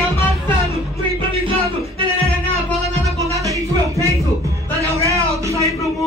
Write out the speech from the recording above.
Amassado, no improvisado, fala nada com nada, isso eu penso. Daniel Real, do sair pro mundo.